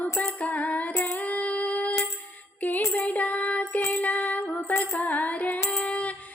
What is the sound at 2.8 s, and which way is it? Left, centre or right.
Music, left.